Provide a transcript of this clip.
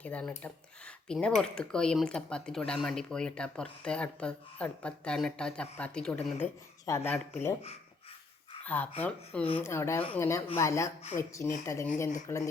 ഇതാണ് കേട്ടോ. പിന്നെ പുറത്തേക്ക് പോയി നമ്മൾ ചപ്പാത്തി ചുടാൻ വേണ്ടി പോയി കേട്ടോ. പുറത്ത് അടുപ്പത്താണ് കേട്ടോ ചപ്പാത്തി ചുടുന്നത്, സാധാ അടുപ്പിൽ. അപ്പം അവിടെ ഇങ്ങനെ വല വെച്ചിന് കേട്ടോ, അല്ലെങ്കിൽ ജന്തുക്കൾ.